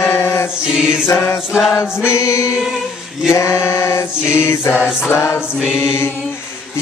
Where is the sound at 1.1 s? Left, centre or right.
Left.